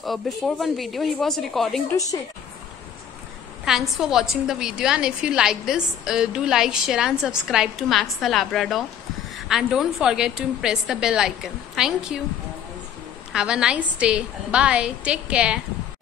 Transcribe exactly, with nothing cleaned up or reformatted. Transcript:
Uh, before one video he was recording to shake. Thanks for watching the video, and if you like this, uh, do like, share and subscribe to Max the Labrador, and don't forget to press the bell icon. Thank you. Have a nice day. Bye. Take care.